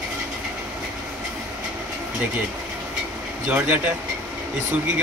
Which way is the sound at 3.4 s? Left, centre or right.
Right.